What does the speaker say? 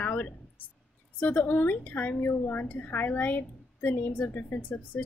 So the only time you'll want to highlight the names of different substituents.